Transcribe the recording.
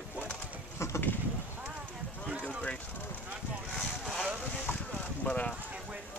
Here you go, Grace. But.